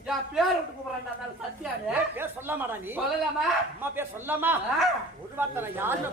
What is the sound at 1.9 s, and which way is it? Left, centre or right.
Speech, centre.